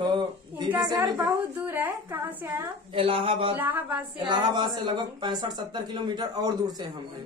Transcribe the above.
तो इनका घर बहुत दूर है। कहाँ से आया? इलाहाबाद। इलाहाबाद से। इलाहाबाद से लगभग 65-70 किलोमीटर और दूर से हम हैं।